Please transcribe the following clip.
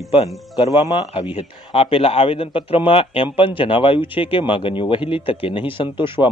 પણ કરવામાં આવી હતી. આપેલા આવેદનપત્રમાં એમ પણ જણાવાયું છે કે માગણીઓ વહેલી તકે નહીં સંતોષવા.